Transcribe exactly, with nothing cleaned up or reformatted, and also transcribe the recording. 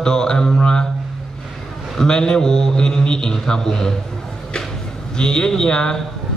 Dɔ mmra mmɛne wo nni nkabom. Gye yɛn nua.